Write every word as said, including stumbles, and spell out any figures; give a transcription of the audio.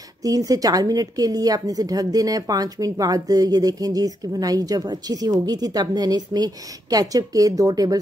तीन से चार मिनट के लिए आपने इसे ढक देना है। पाँच मिनट बाद ये देखें जी, इसकी भुनाई जब अच्छी सी होगी थी तब मैंने इसमें केचप के दो टेबल।